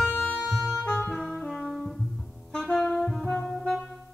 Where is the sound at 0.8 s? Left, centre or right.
Centre.